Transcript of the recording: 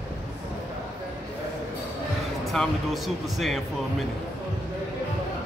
Time to go Super Saiyan for a minute.